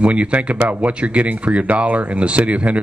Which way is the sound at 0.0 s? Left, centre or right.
Right.